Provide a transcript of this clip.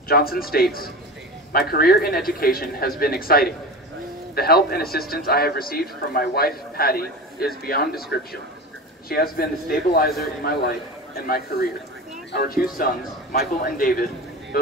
Johnson states, "My career in education has been exciting. The help and assistance I have received from my wife, Patty, is beyond description. She has been the stabilizer in my life and my career. Our two sons, Michael and David,